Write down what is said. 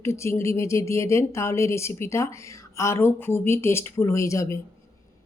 একটু চিংড়ি ভেজে দিয়ে দেন, তাহলে রেসিপিটা আরও খুবই টেস্টফুল হয়ে যাবে।